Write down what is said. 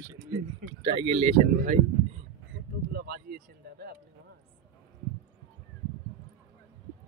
Tiger লিয়েছেন ভাই। কতগুলো বাজিয়েছেন দাদা আপনি মাছ?